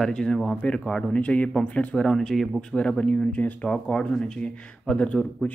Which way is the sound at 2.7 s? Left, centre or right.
Left.